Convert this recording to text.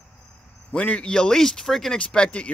When you least freaking expect it,